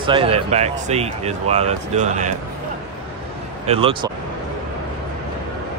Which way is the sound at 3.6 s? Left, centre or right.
Centre.